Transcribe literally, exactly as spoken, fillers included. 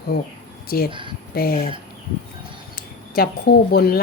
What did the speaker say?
หกเจ็ดแปด จับคู่บน